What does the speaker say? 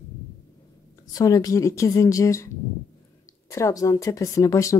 Sonra 1 2 zincir, trabzan tepesine başına.